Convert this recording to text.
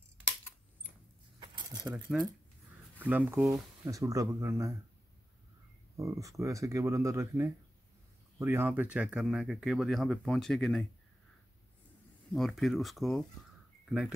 ऐसा रखना है, क्लम्प को ऐसे उल्टा पकड़ना है और उसको ऐसे केबल अंदर रखने और यहाँ पे चेक करना है कि केबल यहाँ पे पहुँचे कि नहीं, और फिर उसको कनेक्ट।